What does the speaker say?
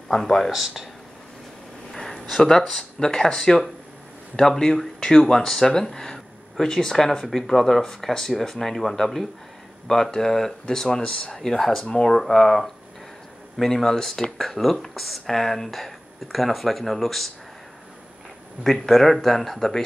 Unbiased. So that's the Casio W217, which is kind of a big brother of Casio F91W, but this one is, you know, has more minimalistic looks, and it kind of like, you know, looks a bit better than the base.